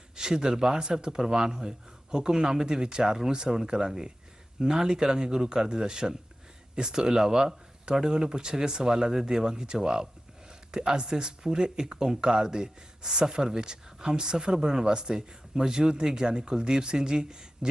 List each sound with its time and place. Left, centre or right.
0.2 s a man's voice: right